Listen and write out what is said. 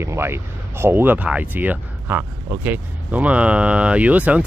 認為好嘅牌子啊嚇。OK，咁啊，如果想